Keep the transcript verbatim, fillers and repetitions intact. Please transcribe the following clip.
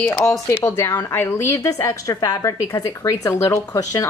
All stapled down. I leave this extra fabric because it creates a little cushion.